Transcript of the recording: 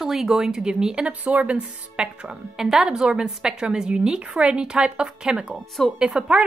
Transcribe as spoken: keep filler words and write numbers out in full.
Going to give me an absorbance spectrum. And that absorbance spectrum is unique for any type of chemical. So if a part